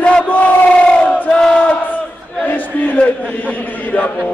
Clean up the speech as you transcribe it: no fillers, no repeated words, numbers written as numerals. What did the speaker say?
Montags, wir spielen nie wieder.